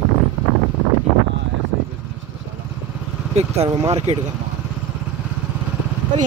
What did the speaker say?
हाँ, ऐसा ही बिजनेस तो साला। एक तरह मार्केट का। अरे।